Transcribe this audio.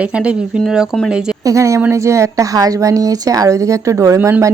এখানটায় বিভিন্ন রকমের এই যে এখানে যেমন এই যে একটা হাঁস বানিয়েছে, আর ওইদিকে একটা ডোরেমন।